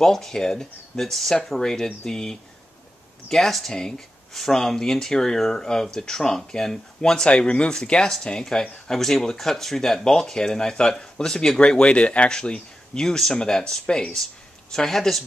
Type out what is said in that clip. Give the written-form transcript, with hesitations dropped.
bulkhead that separated the gas tank from the interior of the trunk. And once I removed the gas tank, I was able to cut through that bulkhead, and I thought, well, this would be a great way to actually use some of that space. So I had this